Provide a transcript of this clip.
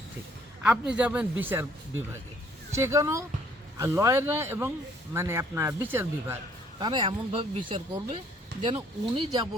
ঠিক। আপনি যাবেন বিচার বিভাগে, সেখানেও লয়াররা এবং মানে আপনার বিচার বিভাগ তারা এমনভাবে বিচার করবে যেন উনি যা।